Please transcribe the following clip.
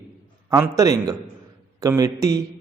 Interim committee.